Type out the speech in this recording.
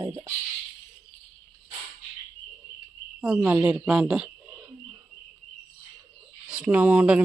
ഇത് അത് നല്ലൊരു plant. Snow mountain.